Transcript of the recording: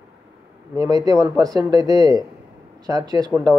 మేమైతే 1% అయితే ఛార్జ్ చేసుకుంటాం.